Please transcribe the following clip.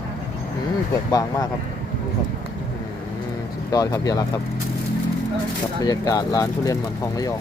เปลือกบางมากครับนี่ครับ สุดยอดครับเฮียรักครับ กับบรรยากาศร้านทุเรียนหมอนทองระยอง